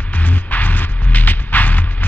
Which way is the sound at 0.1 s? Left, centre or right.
Left.